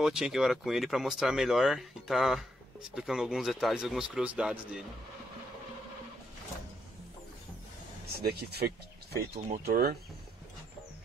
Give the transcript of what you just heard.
Voltinha aqui agora com ele para mostrar melhor e tá explicando alguns detalhes, algumas curiosidades dele. Esse daqui foi feito o motor.